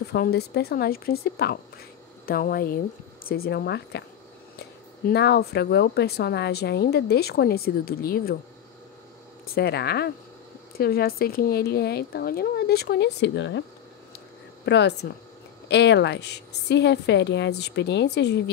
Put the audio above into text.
Tô falando desse personagem principal. Então, aí, vocês irão marcar. Náufrago é o personagem ainda desconhecido do livro? Será? Se eu já sei quem ele é, então ele não é desconhecido, né? Próxima. Elas se referem às experiências vividas.